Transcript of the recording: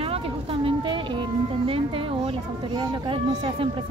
Que justamente el intendente o las autoridades locales no se hacen presentes.